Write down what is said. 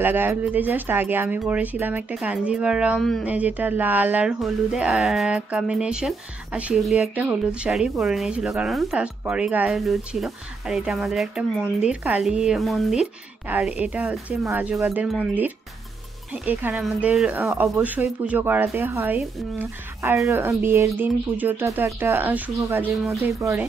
গায়ে হলুদে জাস্ট আগে আমি পরেছিলাম একটা কাঞ্জিভারম, যেটা লাল আর হলুদে কম্বিনেশন, আর শিউলি একটা হলুদ শাড়ি পরে নিয়েছিল, কারণ তারপরে গায়ে হলুদ ছিল। আর এটা আমাদের একটা মন্দির, কালী মন্দির, আর এটা হচ্ছে মা যোগাদের মন্দির। এখানে আমাদের অবশ্যই পুজো করাতে হয়, আর বিয়ের দিন পুজোটা তো একটা শুভ কাজের মধ্যেই পড়ে।